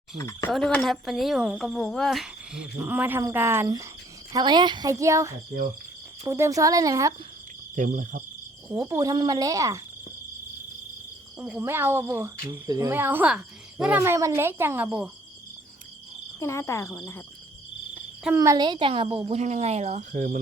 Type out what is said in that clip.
ก็ทุกคนครับวันนี้ผมกับปู่ก็ มาทำการ ทำอันนี้ไข่เจียว ไข่เจียว ปู่เติมซอสเลยหน่อยครับ เต็มเลยครับ โหปู่ทำไมมันเละอ่ะ ผมไม่เอาอ่ะปู่ เป็นไง ผมไม่เอาอ่ะแล้วทำไมมันเละจังอ่ะปู่ ก็หน้าตาของมันนะครับ ทำไมมันเละจังอ่ะปู่ปู่ทำยังไงเหรอ คือมัน